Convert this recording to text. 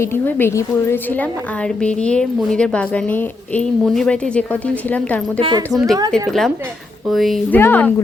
Ready হয়ে বেরিয়ে পড়েছিলাম। আর বেরিয়ে মণিদের বাগানে, এই মণির বাড়িতে যে কদিন ছিলাম তার মধ্যে প্রথম দেখতে পেলাম ওই হনুমানগুলো।